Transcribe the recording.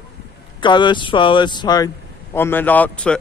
Go as far as saying I'm allowed to